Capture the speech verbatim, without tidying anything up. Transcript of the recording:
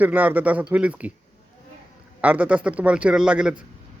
चिरणं अर्ध्या तासात होईलच की. अर्धा तास तर तुम्हाला चिरायला लागेलच.